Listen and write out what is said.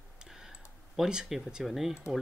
पढिसकेपछि भने।